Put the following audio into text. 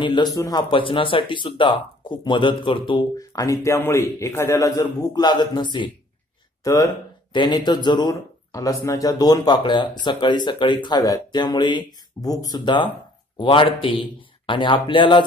लसूण हा पचनासाठी सुद्धा खूप मदत करतो आणि त्यामुळे एखाद्याला जर भूक लागत नसेल तर त्याने तर जरूर लसणाच्या 2 पाकळ्या सकाळी सकाळी खाव्यात, त्यामुळे भूक सुद्धा वाढते. आणि आपल्याला